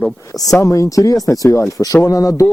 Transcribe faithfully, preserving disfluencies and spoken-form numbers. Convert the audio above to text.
Саме інтересне цієї Альфи, що вона на.